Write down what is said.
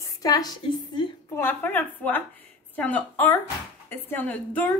Qui se cache ici pour la première fois. Est-ce qu'il y en a un? Est-ce qu'il y en a deux?